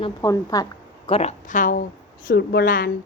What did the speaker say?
นพลผัดกระเพราสูตรโบราณ